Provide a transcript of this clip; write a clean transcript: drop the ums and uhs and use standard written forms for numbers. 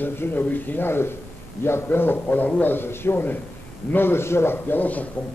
Ensueños virginales y apenados por las rudas decepciones, no deseo las piadosas.